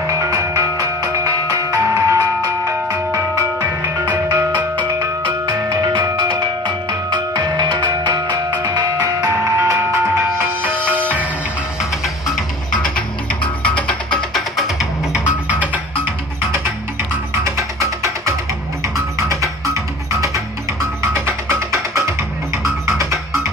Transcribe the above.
(no speech)